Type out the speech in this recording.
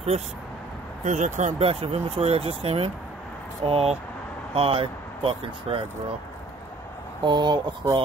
Chris, here's our current batch of inventory that just came in. All high fucking tread, bro. All across.